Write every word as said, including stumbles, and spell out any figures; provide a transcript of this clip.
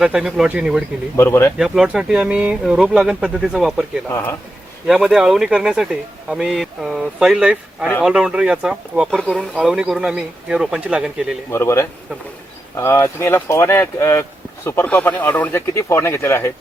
आम्ही प्लॉटची निवड केली. बरोबर आहे. या प्लॉटसाठी आम्ही अ, रोप लागण पद्धतीचा वापर केला. हा हा यामध्ये आळवणी करण्यासाठी आम्ही सॉईल लाईफ आणि ऑलराऊंडर याचा वापर करून आळवणी करून आम्ही या रोपांची लागण केलेली आहे. बरोबर आहे. संपूर्ण. अं, तुम्ही याला फवारण्या सुपर कॉप आणि ऑलराऊंडरच्या किती फवारण्या घेतलेल्या आहेत?